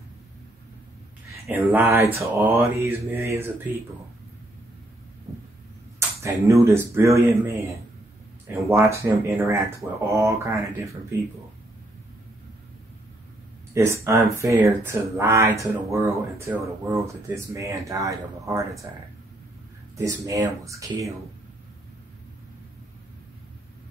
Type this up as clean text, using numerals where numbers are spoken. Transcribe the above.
And lie to all these millions of people that knew this brilliant man and watched him interact with all kind of different people. It's unfair to lie to the world and tell the world that this man died of a heart attack. This man was killed.